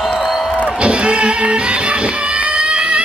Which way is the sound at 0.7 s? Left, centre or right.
Right.